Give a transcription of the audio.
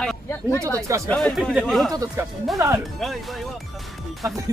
もうちょっと使わせてください。もうちょっと使わせて。まだある。ない場合は担いでいく。